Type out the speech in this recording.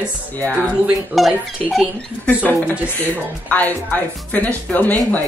Yeah. It was moving life-taking, so we just stayed home. I finished filming like